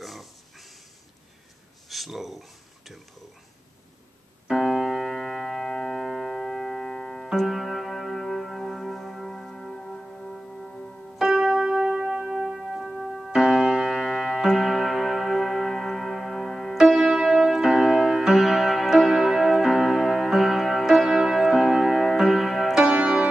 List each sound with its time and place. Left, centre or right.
0.0 s dog: centre
1.9 s a sound: centre
4.7 s keyboard: centre
5.1 s music: centre
7.3 s music: centre
11.1 s keyboard: centre
11.6 s music: centre
13.4 s music: centre
22.8 s music: right